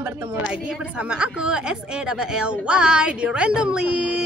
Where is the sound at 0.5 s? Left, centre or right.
Centre.